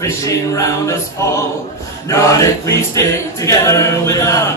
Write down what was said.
Fishing round us all. Not if we stick together with our